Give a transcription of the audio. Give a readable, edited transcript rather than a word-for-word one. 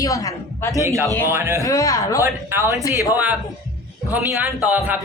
ว่าหันว่าเธอ หนีกลับก่อนเออ เออ เอาจังซี่เพราะว่าเขามีงานต่อครับ